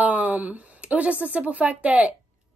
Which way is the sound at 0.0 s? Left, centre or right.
Right.